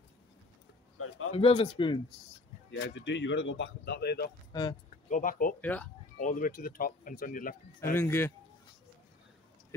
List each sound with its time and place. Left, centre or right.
0.9 s a sound: left
1.3 s speech: left
2.7 s speech: left
4.5 s speech: centre
5.1 s speech: left
5.6 s speech: centre
6.1 s speech: left
7.9 s speech: centre